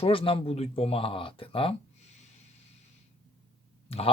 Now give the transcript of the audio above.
Що ж нам будуть допомагати, да?